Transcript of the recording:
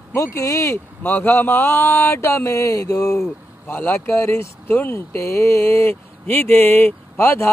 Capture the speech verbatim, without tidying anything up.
ముఖి మొహమాటమేదో పలకరిస్తుంటే ఇదే పద.